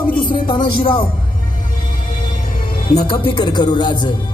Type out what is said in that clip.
आम्ही दुसरे तानाजीराव. नका फिकर करू राज.